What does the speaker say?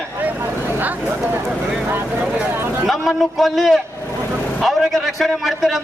ನಮ್ಮನ್ನು ಕೊಲ್ಲಿ ಅವರಿಗೆ ರಕ್ಷಣೆ ಮಾಡ್ತೀರ.